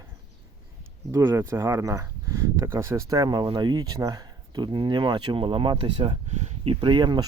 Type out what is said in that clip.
Дуже це гарна така система, вона вічна. Тут нема чому ламатися. І приємно.